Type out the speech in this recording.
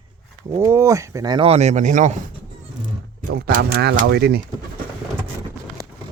โอ้ย ไปไหนนอนี่บัดนี้เนาะ ต้องตามหาเราอีกดินี่